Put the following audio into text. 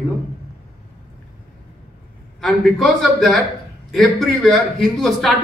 And because of that, everywhere Hindu started.